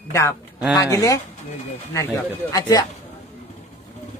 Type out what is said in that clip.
ডাব, হ্যাঁ। পাকিলে নারকেল। আচ্ছা।